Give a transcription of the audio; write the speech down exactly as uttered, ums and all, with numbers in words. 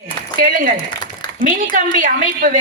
கேளுங்கள், மின்கம்பி அமைப்பு.